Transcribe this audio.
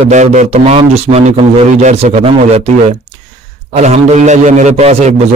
दर्द और तमाम जिस्मानी कमज़ोरी जड़ से ख़त्म हो जाती है। अल्हम्दुलिल्लाह ये मेरे पास एक बुज़ुर्ग।